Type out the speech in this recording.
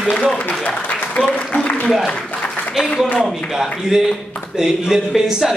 Ideológica, cultural, económica y de pensar.